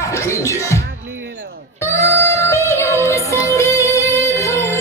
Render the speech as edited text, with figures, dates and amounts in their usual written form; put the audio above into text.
नहीं।